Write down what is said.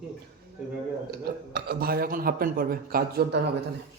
ভাই এখন half pant পরবে, কাজ জোরদার হবে তাহলে।